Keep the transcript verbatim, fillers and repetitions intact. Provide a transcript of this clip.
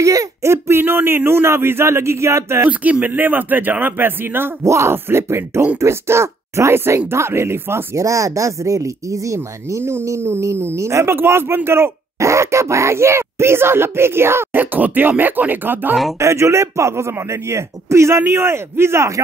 ये ए पीनो नी नू ना वीजा लगी गया ते उसकी मिलने वास्ते जाना पैसी ना। What a flipping tongue twister. Try saying that really fast. Yara, that's really easy, man. Ninu, ninu, ninu, ninu. ए बकवास बंद करो। ए क्या भैया ये पिज्जा लब्बी गया। ए खोते हो मैं को नहीं खाता। ए जुले पागल जमाने नहीं है। पिज्जा नहीं होए वीजा।